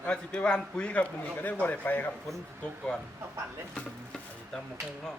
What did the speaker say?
ว่าสิไปหว่านปุ๋ยครับ มื้อนี้ก็เลยบ่ได้ไปครับ ฝนตกก่อน เอาปั่นเลย ไอ้ตำบักหุ่งเนาะ